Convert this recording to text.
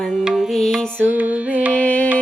ವಂದಿಸುವೆ.